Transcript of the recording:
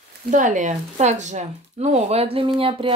Далее, также новая для меня пряжа.